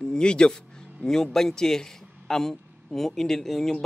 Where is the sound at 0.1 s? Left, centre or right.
Centre.